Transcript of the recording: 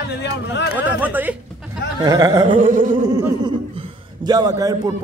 Otra foto allí. Ya va a caer por.